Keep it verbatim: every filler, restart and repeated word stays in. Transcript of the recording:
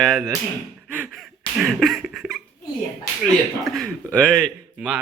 લેતા. એ.